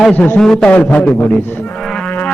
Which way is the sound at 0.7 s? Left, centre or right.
Left.